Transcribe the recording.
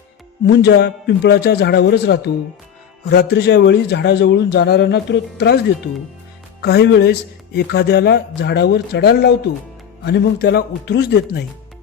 मुंजा पिंपळाच्या झाडावरच राहतो. रात्रीच्या वेळी झाडाजवळून जाणाऱ्यांना तो त्रास देतो. काही वेळेस एखाद्याला झाडावर चढायला लावतो आणि मग त्याला उतरूच देत नाही.